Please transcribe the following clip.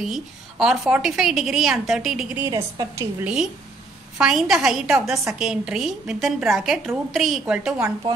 Are 45 degree and 30 degree respectively. Find the height of the second tree within bracket root 3 equal to 1.